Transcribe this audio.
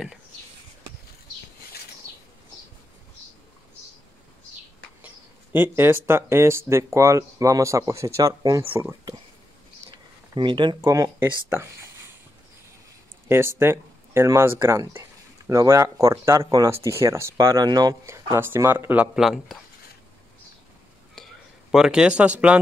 Y esta es de cual vamos a cosechar un fruto. Miren cómo está. Este, el más grande. Lo voy a cortar con las tijeras para no lastimar la planta. Porque estas plantas